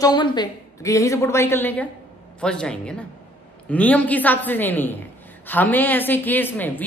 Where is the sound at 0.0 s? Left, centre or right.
Centre.